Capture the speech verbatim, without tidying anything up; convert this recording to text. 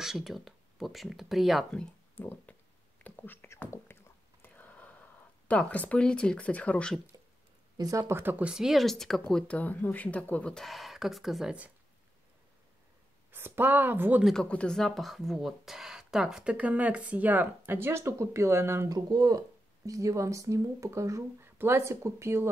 Идет, в общем-то, приятный. Вот, такую штучку купила. Так, распылитель, кстати, хороший. И запах такой свежести какой-то. Ну, в общем, такой вот, как сказать, спа, водный какой-то запах. Вот. Так, в тэ ка Макс я одежду купила, я, наверное, другое видео вам сниму, покажу. Платье купила.